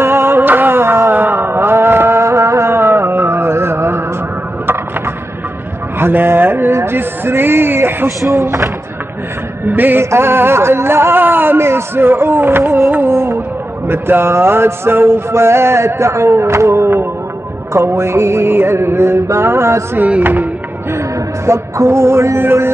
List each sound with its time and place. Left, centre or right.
0.0 s music: right
0.4 s music: right
1.1 s mantra: right
5.9 s a man's voice: right
6.7 s music: right
8.3 s music: right
9.7 s music: right
20.0 s music: right
21.5 s music: right